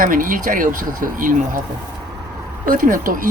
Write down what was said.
하면 일자리 없어서 일 못하고 어디는 또.